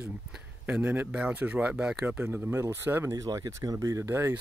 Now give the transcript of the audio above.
And then it bounces right back up into the middle 70s like it's going to be today.